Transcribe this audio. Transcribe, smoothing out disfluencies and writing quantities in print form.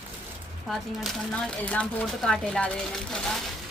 பார்த்தீங்கன்னு சொன்னால் எல்லாம் போட்டு காட்ட இல்லாத என்னன்னு சொன்னால்.